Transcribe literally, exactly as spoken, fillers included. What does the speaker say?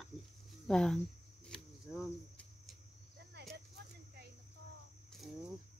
Vâng. Rơm. Đất này đất ướt nên cày nó to. Ừ.